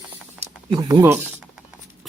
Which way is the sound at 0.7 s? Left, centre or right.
Centre.